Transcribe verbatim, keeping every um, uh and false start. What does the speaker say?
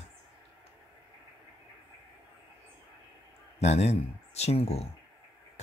나는 친구.